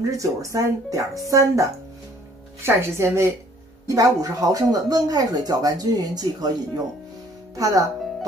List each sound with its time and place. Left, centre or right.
0.0 s a woman's voice: right
3.8 s speech: right
7.5 s speech: right